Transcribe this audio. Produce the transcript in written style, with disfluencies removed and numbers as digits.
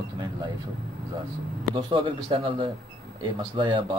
مطمئن لائف گزارسو۔ دوستو، اگر کسے نال اے مسئلہ ہے۔